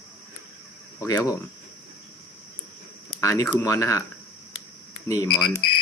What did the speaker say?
โอเคครับผม นี่คือมอนนะฮะ นี่มอน